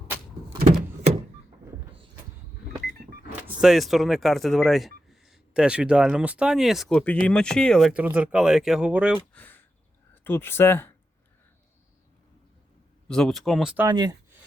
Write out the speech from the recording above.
З цієї сторони карти дверей теж в ідеальному стані. Склопідіймачі, електродзеркала, як я говорив. Тут все в заводському стані.